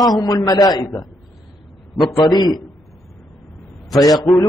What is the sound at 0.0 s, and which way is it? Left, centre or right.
A man's voice, left.